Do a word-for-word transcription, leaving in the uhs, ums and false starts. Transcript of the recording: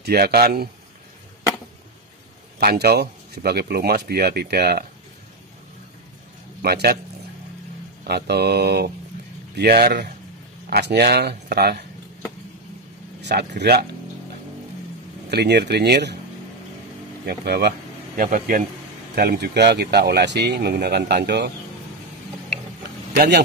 Sediakan Tancho sebagai pelumas biar tidak macet atau biar asnya saat gerak telinyir-telinyir. Yang bawah, yang bagian dalam juga kita olesi menggunakan Tancho. Dan yang